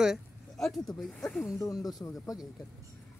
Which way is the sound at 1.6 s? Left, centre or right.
Left.